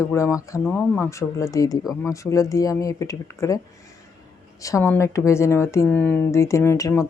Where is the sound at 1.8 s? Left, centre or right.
Centre.